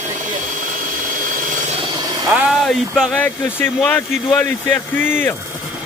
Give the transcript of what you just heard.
Ah, il paraît que c'est moi qui dois les faire cuire.